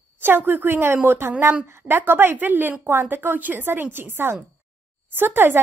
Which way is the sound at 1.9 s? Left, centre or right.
Right.